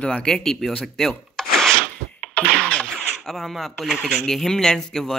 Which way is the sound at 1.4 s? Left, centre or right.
Centre.